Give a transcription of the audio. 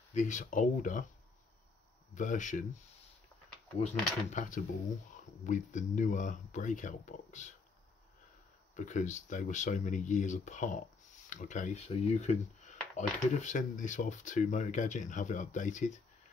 This older version was not compatible with the newer breakout box because they were so many years apart. Okay, so I could have sent this off to Motogadget and have it updated.